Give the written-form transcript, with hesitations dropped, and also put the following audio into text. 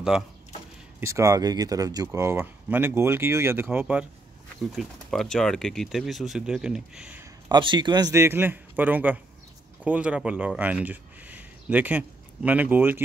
इसका आगे की तरफ झुका हुआ। मैंने गोल की हो या दिखाओ पर, क्योंकि पर झाड़ के कीते भी सू सीधे कि नहीं। आप सीक्वेंस देख लें परों का, खोल ज़रा पल्ला और आंज देखें, मैंने गोल की।